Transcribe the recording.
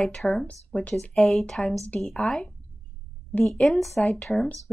Terms, which is A times di, the inside terms,